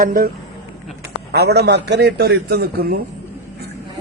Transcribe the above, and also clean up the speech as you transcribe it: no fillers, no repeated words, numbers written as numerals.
അവിടെ മക്കനയിട്ടൊരു ഇത്ത നിൽക്കുന്നു.